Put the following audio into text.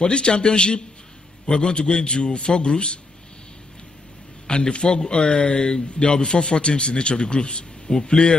For this championship, we're going to go into four groups, and there will be four teams in each of the groups. We'll play.